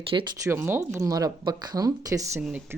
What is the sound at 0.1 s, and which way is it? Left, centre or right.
Speech, right.